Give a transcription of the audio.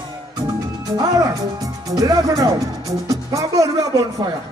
All right, level now. Come on, we are bonfire.